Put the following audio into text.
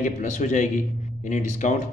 Plus हो जाएगी, यानी डिस्काउंट।